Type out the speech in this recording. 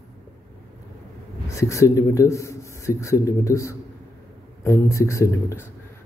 6 centimeters, 6 centimeters and 6 centimeters.